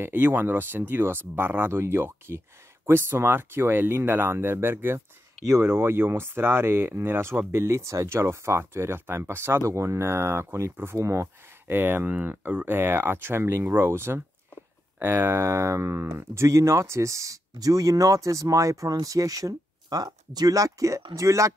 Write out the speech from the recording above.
E io quando l'ho sentito ho sbarrato gli occhi. Questo marchio è Linda Landenberg. Io ve lo voglio mostrare nella sua bellezza e già l'ho fatto in realtà in passato con il profumo A Trembling Rose. Do you notice? Do you notice my pronunciation? Do you like it? Do you like